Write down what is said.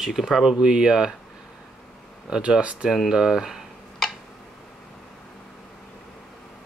You can probably adjust and